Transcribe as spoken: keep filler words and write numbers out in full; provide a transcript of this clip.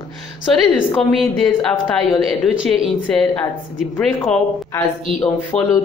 So this is coming days after Yul Edochie hinted at the breakup as he unfollowed.